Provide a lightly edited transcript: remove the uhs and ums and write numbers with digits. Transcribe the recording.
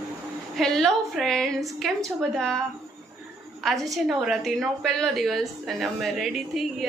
Hello friends, કેમ છો બધા? આજે છે નવરાત્રિનો પહેલો દિવસ અને અમે રેડી થઈ ગયા.